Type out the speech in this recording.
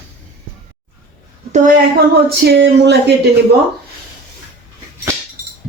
তো এখন হচ্ছে মূলা কেটে নিব।